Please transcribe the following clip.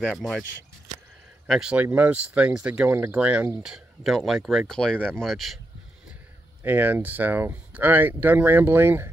That much. Actually, most things that go in the ground don't like red clay that much. And so, all right, done rambling.